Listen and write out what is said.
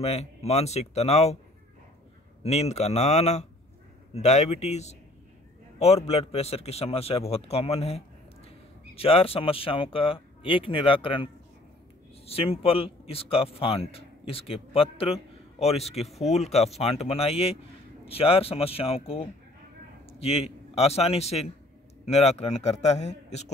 में मानसिक तनाव, नींद का ना आना, डायबिटीज़ और ब्लड प्रेशर की समस्या बहुत कॉमन है। चार समस्याओं का एक निराकरण सिंपल, इसका फांट, इसके पत्र और इसके फूल का फांट बनाइए। चार समस्याओं को ये आसानी से निराकरण करता है। इसको।